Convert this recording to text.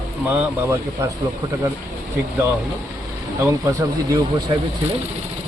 মা বাবাকে 5 লক্ষ টাকার চেক দেওয়া হলো এবং পাশাপাশি ডিওফও সাহেব ছিলেন।